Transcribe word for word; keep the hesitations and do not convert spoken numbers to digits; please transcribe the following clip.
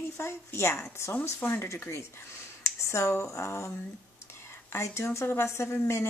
Yeah, it's almost four hundred degrees. So um, I do them for about seven minutes.